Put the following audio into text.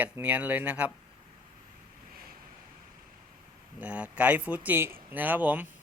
เนียนเลยนะครับ นะไกฟูจินะครับผม